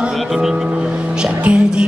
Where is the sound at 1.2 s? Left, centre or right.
Centre.